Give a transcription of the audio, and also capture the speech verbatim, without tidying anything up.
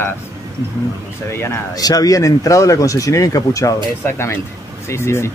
Uh-huh. No, no se veía nada, digamos. Ya habían entrado a la concesionaria encapuchados. Exactamente, sí, sí, sí.